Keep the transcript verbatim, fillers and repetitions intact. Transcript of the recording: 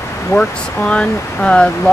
works on uh,